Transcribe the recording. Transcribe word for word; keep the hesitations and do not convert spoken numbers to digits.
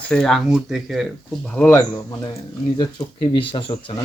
সেই আঙুর দেখে খুব ভালো লাগলো, মানে নিজের চোখেই বিশ্বাস হচ্ছে না।